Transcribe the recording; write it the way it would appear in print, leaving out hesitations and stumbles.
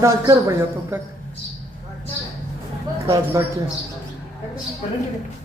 कर भैया तो पॅक काढला की.